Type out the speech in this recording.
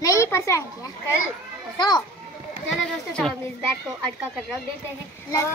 नहीं, परसों आएंगे। कल परसों। चलो दोस्तों, तो हम इस बैग को अटका कर रख देते हैं।